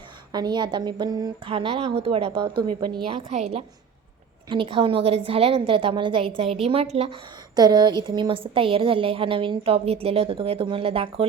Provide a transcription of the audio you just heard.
आणि आता मी पण खाणार आहोत वडापाव, तुम्ही पण या खायला. आणि खाऊन वगैरे झाल्यानंतर आता आम्हाला जायचं आहे डीमार्टला. तर इथं मी मस्त तयार झाले आहे. हा नवीन टॉप घेतलेला होता, तो काय तुम्हाला दाखवला.